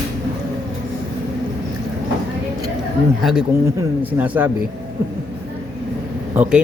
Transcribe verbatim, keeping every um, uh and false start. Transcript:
Yung lagi kong sinasabi. Okay.